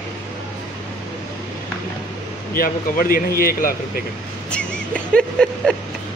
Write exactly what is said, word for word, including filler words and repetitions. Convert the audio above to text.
ये आपको कवर दिया ना, ये एक लाख रुपए का।